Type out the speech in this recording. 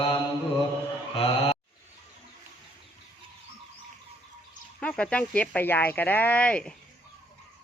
เฮาก็จั่งเก็บไปยายก็ได้